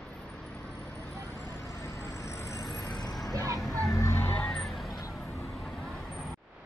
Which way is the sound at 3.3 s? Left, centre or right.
Right.